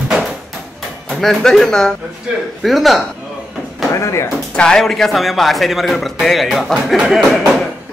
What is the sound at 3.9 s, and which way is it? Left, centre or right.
Speech, left.